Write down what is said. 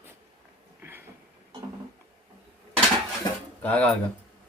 కాగా.